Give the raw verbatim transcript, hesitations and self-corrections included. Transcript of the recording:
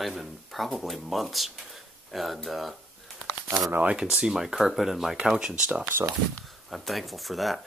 In probably months. And uh, I don't know, I can see my carpet and my couch and stuff, so I'm thankful for that.